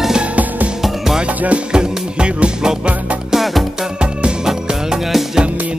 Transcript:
Majarkeun hirup loba harta, bakal ngajamin.